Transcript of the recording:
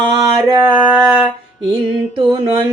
ಇಂತು.